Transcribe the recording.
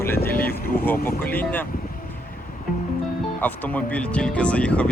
Огляді Ліф другого покоління. Автомобіль тільки заїхав.